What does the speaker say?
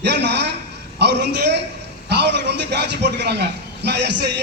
ஏன்னா அவர் வந்து காவலர் வந்து பேட்ச் போட்டுக்கிறாங்க. நான் எஸ்ஐ.